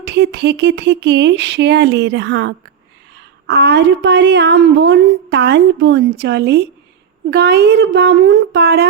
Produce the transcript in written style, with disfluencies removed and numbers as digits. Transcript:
ওঠে থেকে থেকে শেয়ালের হাঁক। আর পারে আমবন তাল বন চলে, গাঁয়ের বামুন পাড়া।